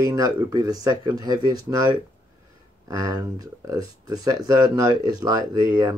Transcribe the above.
B note would be the second heaviest note, and the third note is like the